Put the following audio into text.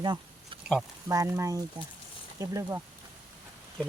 เนาะ ครับ บานใหม่จ้ะ เก็บเลยบ่